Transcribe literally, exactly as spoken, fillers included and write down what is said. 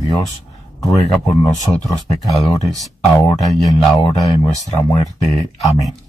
Dios, ruega por nosotros pecadores, ahora y en la hora de nuestra muerte. Amén.